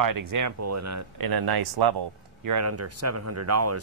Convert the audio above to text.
Example, in a nice level, you're at under $700.